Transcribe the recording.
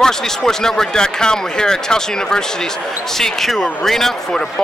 VarsitySportsNetwork.com. We're here at Towson University's SECU Arena for the